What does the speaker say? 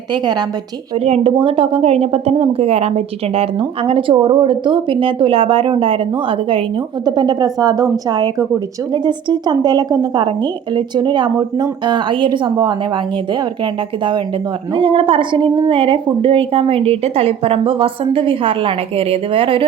കയറാൻ പറ്റി. ഒരു 2-3 ടോക്കൺ കഴിഞ്ഞപ്പോൾ തന്നെ നമുക്ക് കയറാൻ പറ്റിയിട്ടുണ്ടായിരുന്നു. അങ്ങനെ ചോറ് കൊടുത്തു. പിന്നെ തുലാഭാരം ഉണ്ടായിരുന്നു, അത് കഴിഞ്ഞു. മുത്തപ്പന്റെ പ്രസാദവും ചായയൊക്കെ കുടിച്ചു. പിന്നെ ജസ്റ്റ് ചന്തയിലൊക്കെ ഒന്ന് കറങ്ങി. ലച്ചുവിനും രാമൂട്ടനും ഈ ഒരു സംഭവമാണ് വാങ്ങിയത്. അവർക്ക് രണ്ടാൾക്ക് ഇതാ വേണ്ടെന്ന് പറഞ്ഞു. ഞങ്ങൾ പറശ്ശിനിയിൽ നിന്ന് നേരെ ഫുഡ് കഴിക്കാൻ വേണ്ടിയിട്ട് തളിപ്പറമ്പ് വസന്ത് വിഹാറിലാണ് കയറിയത്. വേറെ ഒരു